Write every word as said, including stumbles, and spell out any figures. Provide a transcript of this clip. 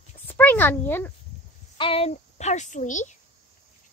Spring onion and parsley.